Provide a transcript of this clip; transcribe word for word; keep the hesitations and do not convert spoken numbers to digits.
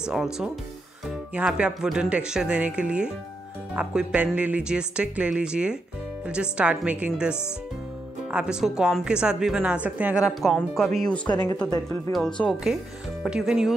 Also यहाँ पे आप वुडन टेक्सचर देने के लिए आप कोई पेन ले लीजिए, स्टिक ले लीजिए, just start making this. आप इसको कॉम्ब के साथ भी बना सकते हैं। अगर आप कॉम्ब का भी यूज़ करेंगे तो that will be also okay, but you can use.